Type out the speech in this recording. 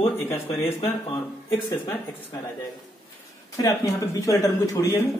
4, a का square a square और x का square x square आ जाएगा। फिर आप यहाँ पे बीच वाले टर्म को छोड़िए।